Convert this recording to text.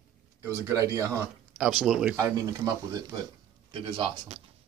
It was a good idea, huh? Absolutely. I didn't even come up with it, but it is awesome.